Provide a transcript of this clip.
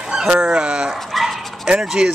Her energy is